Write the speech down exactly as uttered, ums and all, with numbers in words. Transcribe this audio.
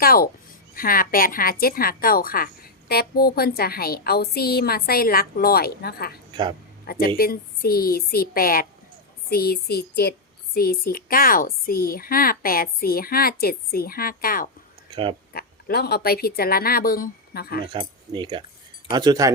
เก้าห้าแปดห้าเจ็ดห้าเก้าค่ะ แต่ปู่เพิ่นจะให้เอาสี่มาใส่หลักร้อยเนาะค่ะ ครับ อาจจะเป็นสี่สี่แปด สี่สี่เจ็ดสี่สี่เก้าสี่ห้าแปดสี่ห้าเจ็ดสี่ห้าเก้า ครับ ก็ลองเอาไปพิจารณาเบิ่งเนาะค่ะ นะครับ นี่ก็เอาสุดท้าย